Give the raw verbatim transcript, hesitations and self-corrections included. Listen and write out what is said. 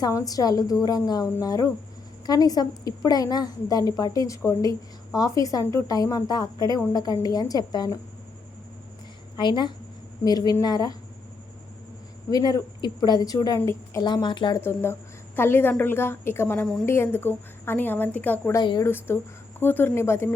సంవత్సరాలు దూరంగా ఉన్నారు. కనీసం ఇప్పుడైనా దాన్ని పట్టించుకోండి. ఆఫీస్ అంటూ టైం అంతా అక్కడే ఉండకండి అని చెప్పాను. అయినా మీరు విన్నారా? వినరు. ఇప్పుడు అది చూడండి ఎలా మాట్లాడుతుందో. తల్లిదండ్రులుగా ఇక మనం ఉండి ఎందుకు అని అవంతిక కూడా ఏడుస్తూ కూతుర్ని బతిమలా.